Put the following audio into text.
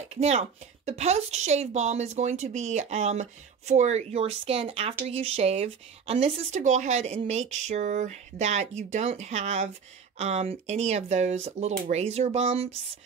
Now, the post-shave balm is going to be for your skin after you shave. And this is to go ahead and make sure that you don't have any of those little razor bumps.